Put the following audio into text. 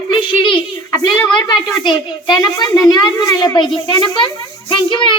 आपली शिडी आपल्याला वर पाठवते, त्यांना पण धन्यवाद म्हणायला पाहिजे, त्यांना पण thank you म्हणायला.